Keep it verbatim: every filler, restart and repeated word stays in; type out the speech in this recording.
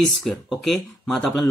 Square. Okay, मग आता आपण.